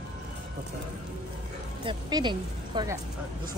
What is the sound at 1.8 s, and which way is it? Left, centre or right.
Speech, centre.